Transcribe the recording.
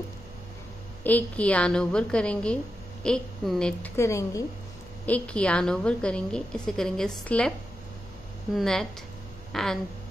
एक yarn over करेंगे, एक निट करेंगे, एक यार्न ओवर करेंगे, इसे करेंगे slip, knit and.